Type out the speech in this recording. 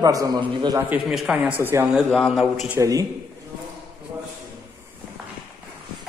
Bardzo możliwe, że jakieś mieszkania socjalne dla nauczycieli. No właśnie.